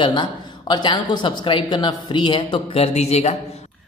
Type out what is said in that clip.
करना और चैनल को सब्सक्राइब करना फ्री है तो कर दीजिएगा।